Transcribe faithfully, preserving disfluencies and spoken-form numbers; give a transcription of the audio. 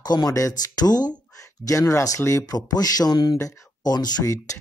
Accommodates two, generously proportioned ensuite.